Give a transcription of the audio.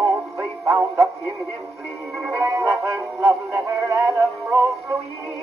They found up in his sleeve. The first love letter Adam wrote to Eve.